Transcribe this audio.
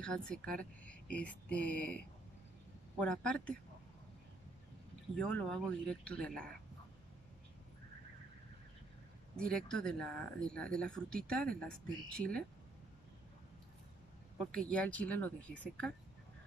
Dejan secar por aparte. Yo lo hago directo de la frutita, del chile, porque ya el chile lo dejé secar.